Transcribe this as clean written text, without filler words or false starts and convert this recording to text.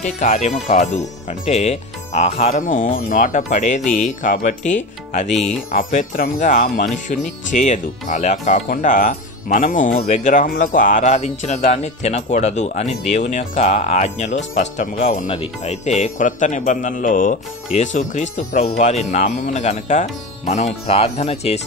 కార్యము కాదు. అంటే ఆహారము నోట పడేది కాబట్టి అది అపవిత్రంగా మనుష్యుణ్ణి చేయదు. అలా కాకుండా మనము విగ్రహములకు ఆరాధించిన దాన్ని తినకూడదు అని దేవుని యొక్క ఆజ్ఞలో స్పష్టంగా ఉన్నది. అయితే క్రొత్త నిబంధనలో యేసుక్రీస్తు ప్రభువారి నామమును గనక మనం ప్రార్థన చేసి